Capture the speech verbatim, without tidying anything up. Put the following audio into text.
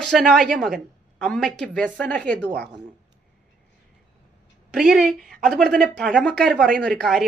ദോഷനായ മകൻ അമ്മയ്ക്ക് വ്യസനഹേതുവാകുന്നു. പ്രിയരെ, അതുപോലെ തന്നെ പഴമക്കാർ പറയുന്ന ഒരു കാര്യം.